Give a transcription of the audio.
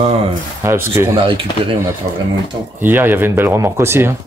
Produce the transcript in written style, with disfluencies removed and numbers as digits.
Tout ce qu'on a récupéré, on n'a pas vraiment eu le temps, quoi. Hier, il y avait une belle remorque aussi. Hein.